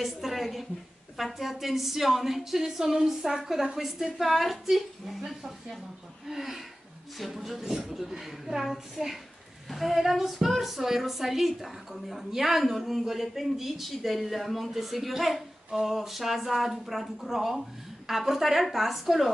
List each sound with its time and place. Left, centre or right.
0.0 s a woman's voice: centre